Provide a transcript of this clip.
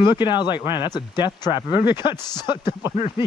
Looking, I was like, man, that's a death trap. If anybody got sucked up underneath.